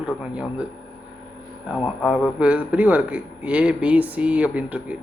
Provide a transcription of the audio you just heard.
இருக்கும் இங்கே வந்து. ஆமாம், பிரிவாக இருக்குது, ABC அப்படின்ட்டு இருக்குது.